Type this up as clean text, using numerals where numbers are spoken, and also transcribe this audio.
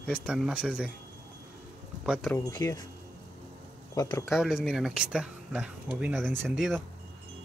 Esta nomás es de 4 bujías, 4 cables. Miren, aquí está la bobina de encendido.